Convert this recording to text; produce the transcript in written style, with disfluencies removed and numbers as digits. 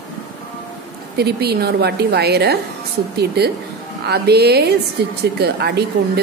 திருப்பி இன்னொரு வாட்டி வயரை சுற்றிட்டு அதே ஸ்டிச்சுக்கு அடி கொண்டு.